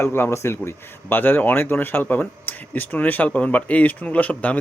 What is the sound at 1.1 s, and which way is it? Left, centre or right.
Speech, left.